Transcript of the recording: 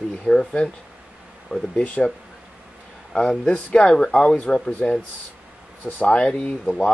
The Hierophant, or the bishop. This guy always represents society, the law.